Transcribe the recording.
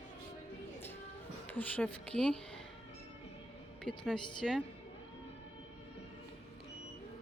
Poszewki 15.